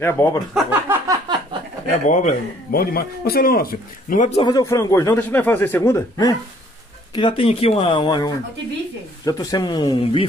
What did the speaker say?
É abóbora. É abóbora, bom demais. Ô, seu Leôncio, não vai precisar fazer o frango hoje não, deixa nós fazer segunda, né? Que já tem aqui De bife. Já trouxemos um bife.